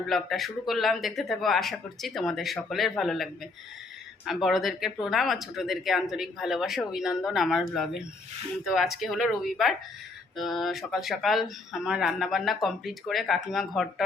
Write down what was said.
ব্লগটা শুরু করলাম, দেখতে থাকো। আশা করছি তোমাদের সকলের ভালো লাগবে। আর বড়োদেরকে প্রণাম আর ছোটোদেরকে আন্তরিক ভালোবাসা, অভিনন্দন আমার ব্লগে। তো আজকে হলো রবিবার। তো সকাল সকাল আমার রান্নাবান্না কমপ্লিট করে কাকিমা ঘরটা